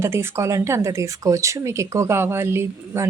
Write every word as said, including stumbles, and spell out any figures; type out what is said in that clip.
తీసుకోవాలంటే అంత తీసుకోవచ్చు. మీకు ఎక్కువ కావాలి.